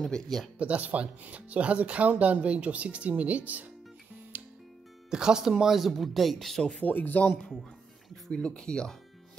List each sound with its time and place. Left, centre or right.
0.0 s speech: centre
0.6 s speech: right
4.3 s music: right
5.1 s speech: centre
6.8 s speech: left
8.3 s speech: left